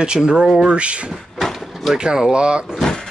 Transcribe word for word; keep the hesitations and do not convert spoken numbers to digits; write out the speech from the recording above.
Kitchen drawers, they kind of lock.